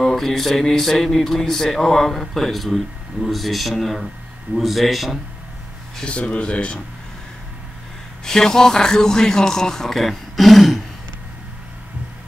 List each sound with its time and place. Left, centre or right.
0.0 s speech: centre
6.0 s speech: left
8.2 s speech: centre